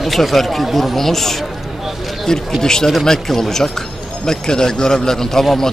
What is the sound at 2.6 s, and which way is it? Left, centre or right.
A man's voice, centre.